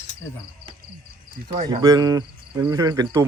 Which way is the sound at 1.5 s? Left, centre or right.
Centre.